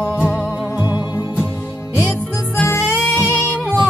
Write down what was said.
It's the same.